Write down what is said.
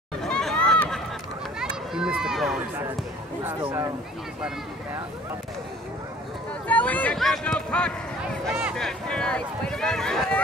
He missed the call, he said. He was still in. You just let him keep it out. Nice. Way to run.